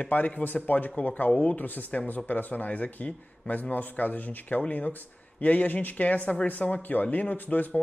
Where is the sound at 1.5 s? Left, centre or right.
Left.